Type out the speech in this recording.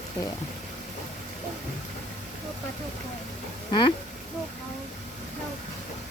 โอเค ฮะ